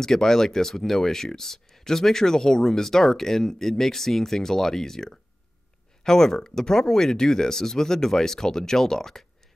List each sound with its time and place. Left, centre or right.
0.0 s speech: centre